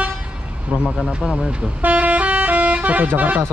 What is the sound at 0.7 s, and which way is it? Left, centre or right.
Speech, right.